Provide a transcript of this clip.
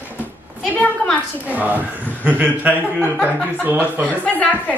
ये भी हम कामाक्षी का। Thank you so much for this. मजाक कर।